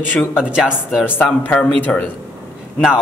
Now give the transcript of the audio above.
To adjust some parameters. Now.